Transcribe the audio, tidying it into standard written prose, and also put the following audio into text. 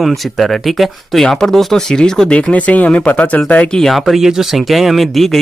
69 है, ठीक है। तो यहाँ पर दोस्तों सीरीज को देखने से ही हमें पता चलता है कि यहाँ पर ये जो संख्याएं हमें दी गई।